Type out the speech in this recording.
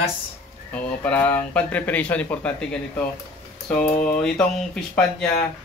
Oo, parang pond preparation, importante ganito. So, itong fish pond niya,